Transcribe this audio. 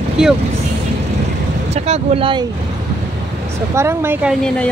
Cubes. Tsaka gulay. So parang may karne na.